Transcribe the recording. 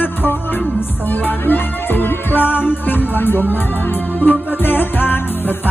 นครสวรรค์ศูนย์กลางเป็นวังยมนารวมกระแสการประส